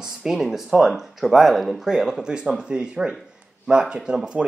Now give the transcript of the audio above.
Spending this time travailing in prayer. Look at verse number 33. Mark chapter number 14.